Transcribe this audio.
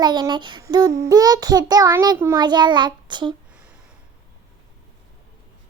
লাগে না, দুধ দিয়ে খেতে অনেক মজা লাগছে।